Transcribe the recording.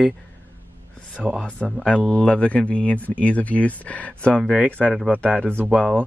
So awesome. I love the convenience and ease of use, so I'm very excited about that as well.